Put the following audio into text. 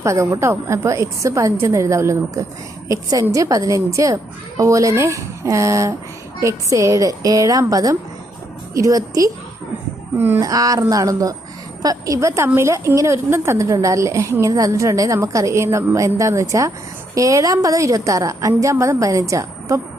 പദം കേട്ടോ. അപ്പോൾ എക്സ് 15 എന്ന് എഴുതാമല്ലോ നമുക്ക്. എക്സ് 5 15. അതുപോലെ തന്നെ എക്സ് 7, ഏഴാം പദം 26 എന്നാണെന്ന്. അപ്പം ഇവ തമ്മിൽ ഇങ്ങനെ ഒരെണ്ണം തന്നിട്ടുണ്ട് അല്ലേ? ഇങ്ങനെ തന്നിട്ടുണ്ടെങ്കിൽ നമുക്കറിയാം എന്താണെന്ന് വെച്ചാൽ ഏഴാം പദം 26, അഞ്ചാം പദം 15. അപ്പം.